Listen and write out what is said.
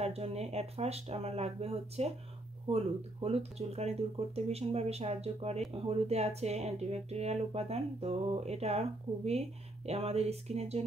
তার জন্যে at first আমার লাগবে হচ্ছে হলুদ। হলুদ চুলকানি দূর করতে ভীষণভাবে সাহায্য করে। হলুদে আছে অ্যান্টিব্যাকটেরিয়াল উপাদান, তো এটা খুবই আমাদের স্কিনের জন্য।